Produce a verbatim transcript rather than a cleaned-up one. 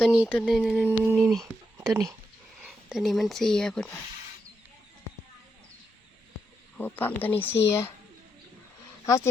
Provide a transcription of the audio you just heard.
ตัวนี้ตัวนี้นี่นี่นี่ตัวนี้ ตัวนี้มันเสียเพิ่นว่า หัวปั๊มตัวนี้เสีย เฮาสิ